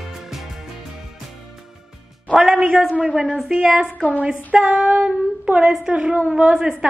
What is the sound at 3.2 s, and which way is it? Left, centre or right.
A woman's voice, centre.